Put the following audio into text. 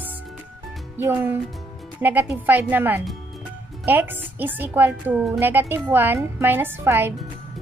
Yung negative 5 naman. X is equal to negative 1 minus 5.